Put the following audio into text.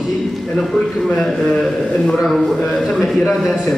أنا نقول لكم أنه راهو ثم إرادة.